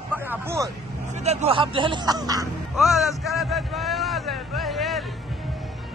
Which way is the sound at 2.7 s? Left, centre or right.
Centre.